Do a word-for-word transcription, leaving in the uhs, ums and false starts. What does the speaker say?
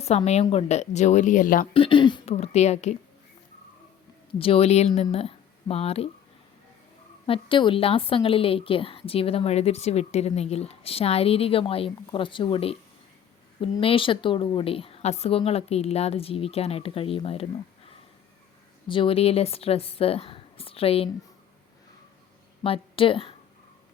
സമയം കൊണ്ട് ജോലിയെല്ലാം പൂർത്തിയാക്കി ജോലിയിൽ നിന്ന് മാറി മറ്റ് ഉല്ലാസങ്ങളിലേക്ക് ജീവിതം വഴിതിരിച്ച് വിട്ടിരുന്നെങ്കിൽ ശാരീരികമായും കുറച്ചുകൂടി ഉന്മേഷത്തോടു കൂടി അസുഖങ്ങളൊക്കെ ഇല്ലാതെ ജീവിക്കാനായിട്ട് കഴിയുമായിരുന്നു. ജോലിയിലെ സ്ട്രെസ്സ്, സ്ട്രെയിൻ, മറ്റ്.